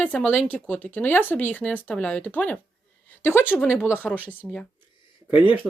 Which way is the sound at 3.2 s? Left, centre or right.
Left.